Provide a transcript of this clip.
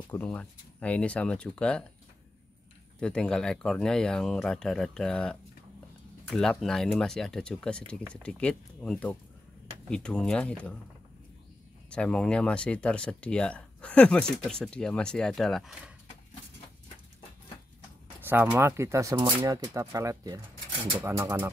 Pegunungan. Nah, ini sama juga, itu tinggal ekornya yang rada-rada gelap. Nah, ini masih ada juga sedikit-sedikit untuk hidungnya itu. Cemongnya masih tersedia. Masih tersedia, masih ada lah. Sama kita semuanya kita pelet ya untuk anak-anak.